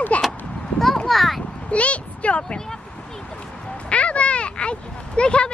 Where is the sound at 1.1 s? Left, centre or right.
Centre.